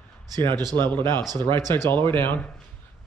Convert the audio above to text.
See, now I just leveled it out. So the right side's all the way down.